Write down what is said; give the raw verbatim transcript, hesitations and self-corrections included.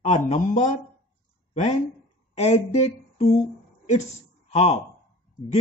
A number when added to its half.